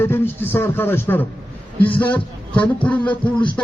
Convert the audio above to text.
Beden işçisi arkadaşlarım. Bizler kamu kurum ve kuruluşlar